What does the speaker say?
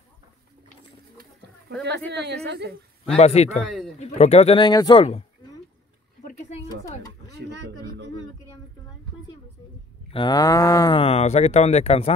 Un vasito. ¿Por qué lo tienen en el sol? ¿Por qué está en el sol? No, que ahorita no lo queríamos tomar, pues siempre. Ah, o sea que estaban descansando.